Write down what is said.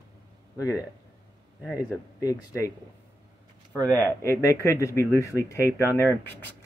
Look at that. That is a big staple for that. They could just be loosely taped on there and.